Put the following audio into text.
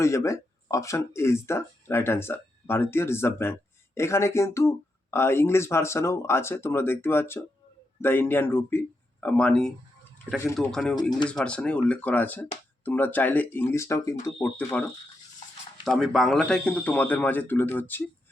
হয়ে যাবে option A is the right answer, ভারতীয় রিজার্ভ ব্যাংক। এখানে কিন্তু ইংলিশ ভার্সানও আছে, তোমরা দেখতে পাচ্ছ the Indian rupee মানি, এটা কিন্তু ওখানে ইংলিশ ভার্সানে উল্লেখ করা আছে। তোমরা চাইলে ইংলিশটাও কিন্তু পড়তে পারো। তো আমি বাংলাটাই কিন্তু তোমাদের মাঝে তুলে ধরছি।